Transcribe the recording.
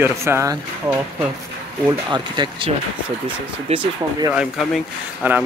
You're a fan of old architecture, so this is from where I'm coming, and I'm